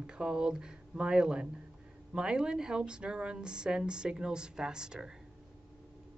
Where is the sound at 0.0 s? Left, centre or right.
Centre.